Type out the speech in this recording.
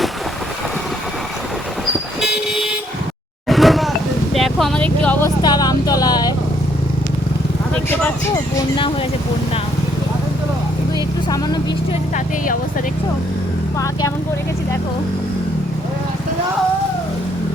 দেখো আমাদের কি অবস্থা রামতলায়, দেখতে পাচ্ছ বন্যা হয়েছে, বন্যা। শুধু একটু সামান্য বৃষ্টি হয়েছে তাতে এই অবস্থা, দেখছো পা কেমন করে রেখেছি দেখো।